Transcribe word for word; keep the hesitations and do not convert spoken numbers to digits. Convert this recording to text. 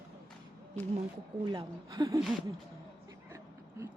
Yung mangkukulam.